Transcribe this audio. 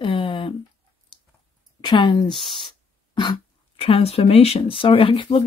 transformations. Sorry, I keep looking.